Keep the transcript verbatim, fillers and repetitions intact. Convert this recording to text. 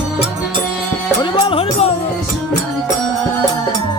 হরিবল হরিবল। সোনার।